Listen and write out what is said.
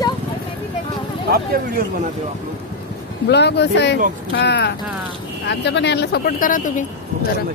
आप क्या वीडियोस बनाते हो आप लोग? ब्लॉग असं आहे. Vlogs. हा, आमच्या पण यांना सपोर्ट करा तुम्ही जरा.